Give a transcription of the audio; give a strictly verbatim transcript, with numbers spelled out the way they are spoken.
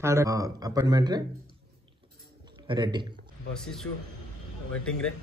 Third ଆପଏଣ୍ଟମେଣ୍ଟରେ ready. ବସିଛୁ ୱେଟିଂରେ।